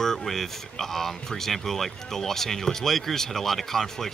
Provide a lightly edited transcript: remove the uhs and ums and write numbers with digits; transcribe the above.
With, for example, like the Los Angeles Lakers had a lot of conflict.